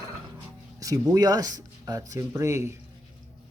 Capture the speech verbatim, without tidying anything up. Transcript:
Sibuyas at siyempre.